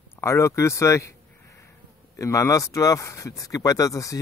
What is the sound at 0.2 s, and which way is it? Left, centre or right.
Speech, left.